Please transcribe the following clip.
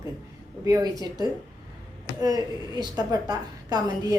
ഉപയോഗിച്ചിട്ട് ഇഷ്ടപ്പെട്ട കമൻറ്റ്.